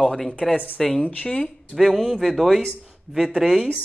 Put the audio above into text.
Ordem crescente, V1, V2, V3.